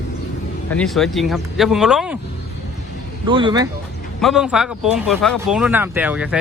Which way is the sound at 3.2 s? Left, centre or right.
Centre.